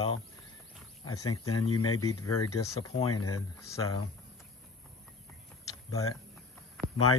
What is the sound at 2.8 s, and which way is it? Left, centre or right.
Speech, centre.